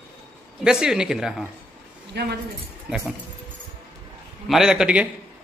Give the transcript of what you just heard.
ବେଶୀ ନି କିନ୍ଦ୍ରା, ହଁ। ଦେଖୁନ୍। ମାରି ଦେଖ ତ ଟିକେ।